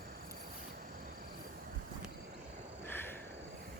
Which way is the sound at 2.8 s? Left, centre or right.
Centre.